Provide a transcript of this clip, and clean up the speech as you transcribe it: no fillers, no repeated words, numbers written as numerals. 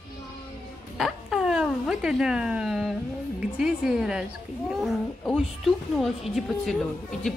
Вот она! Где Зейрашка? Ой, стукнулась. Иди поцелуй, иди.